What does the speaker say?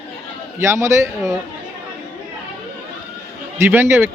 यामध्ये दिव्यांग व्यक्ती.